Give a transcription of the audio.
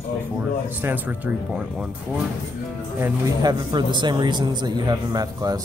It stands for 3.14, and we have it for the same reasons that you have in math class.